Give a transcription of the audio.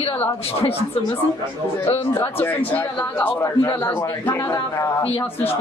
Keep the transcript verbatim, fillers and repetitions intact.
Niederlage sprechen zu müssen. Ähm, drei zu fünf Niederlage, Auftaktniederlage gegen Kanada. Wie hast du das Spiel